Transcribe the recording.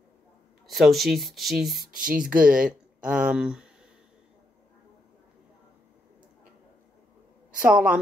So she's good. That's all I'm